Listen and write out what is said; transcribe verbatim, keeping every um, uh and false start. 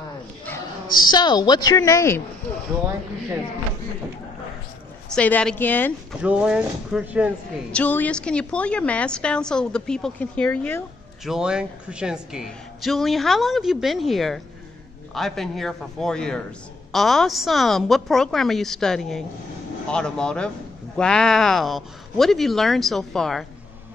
So, what's your name? Julian Krasinski. Say that again. Julian Krasinski. Julius, can you pull your mask down so the people can hear you? Julian Krasinski. Julian, how long have you been here? I've been here for four years. Awesome. What program are you studying? Automotive. Wow. What have you learned so far?